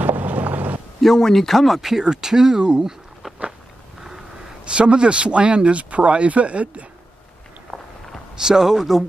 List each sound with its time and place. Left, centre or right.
0.0 s vehicle: right
1.0 s speech: centre
1.8 s speech: centre
2.8 s a sound: centre
4.6 s speech: right
8.4 s speech: centre